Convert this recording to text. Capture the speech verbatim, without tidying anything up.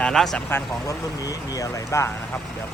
สาระสำคัญของรถรุ่นนี้มีอะไรบ้างนะครับ เดี๋ยว